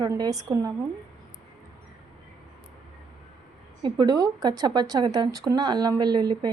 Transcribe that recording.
2 వేసుకున్నాము. ఇప్పుడు కచ్చపచ్చగా దంచుకున్న అల్లం వెల్లుల్లి.